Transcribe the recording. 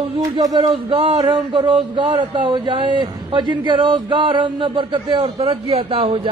हुजूर जो बेरोजगार है उनको रोजगार अता हो जाए और जिनके रोजगार है उनमें बरकतें और तरक्की अता हो जाए।